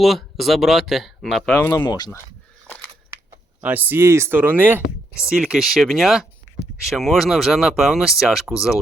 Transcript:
Забрати, напевно, можна. А з цієї сторони стільки щебня, що можна вже, напевно, стяжку залити.